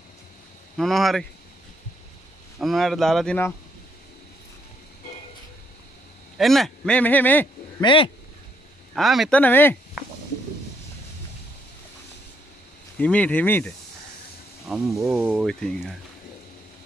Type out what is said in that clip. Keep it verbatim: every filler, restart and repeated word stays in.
මොනවා හරි. ඔන්න ඔයාලට දාලා තිනවා. එන්න මේ මෙහෙ මේ මේ ආ මෙතන මේ හිමීට හිමීට. අම්බෝ ඉතින්.